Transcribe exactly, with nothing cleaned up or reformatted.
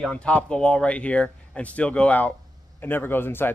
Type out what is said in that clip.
On top of the wall right here and still go out. It never goes inside.